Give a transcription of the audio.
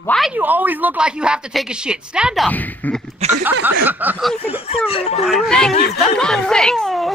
Why do you always look like you have to take a shit? Stand up! Thank you, for God's sake!